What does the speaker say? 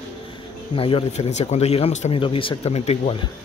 Mayor diferencia. Cuando llegamos también lo vi exactamente igual.